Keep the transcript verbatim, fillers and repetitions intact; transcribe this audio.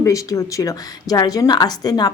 বৃষ্টি হচ্ছিল, যার জন্য আসতে না।